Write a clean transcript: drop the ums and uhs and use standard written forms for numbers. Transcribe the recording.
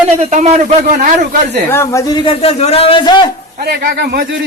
ને તો તમારું ભગવાન સારું કરશે. અરે, મજૂરી કરતા જોર આવે છે. અરે કાકા, મજૂરી.